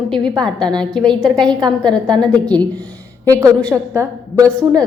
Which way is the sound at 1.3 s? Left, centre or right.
Centre.